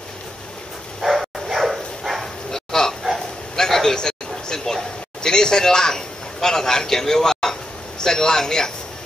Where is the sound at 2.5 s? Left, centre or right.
Centre.